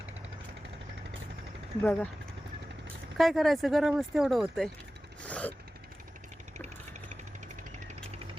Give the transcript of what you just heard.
बघा काय करायचं, गरमच तेवढं होतंय.